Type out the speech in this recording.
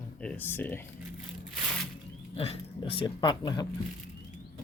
AC อ่ะเดี๋ยวเสียบปลั๊กนะครับ